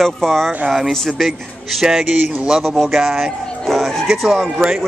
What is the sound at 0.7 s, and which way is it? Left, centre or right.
A man's voice, centre.